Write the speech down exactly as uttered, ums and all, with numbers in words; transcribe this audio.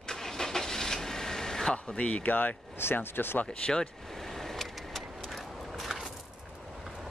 Oh, there you go. Sounds just like it should.